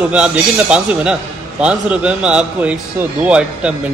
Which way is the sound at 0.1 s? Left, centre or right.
Centre.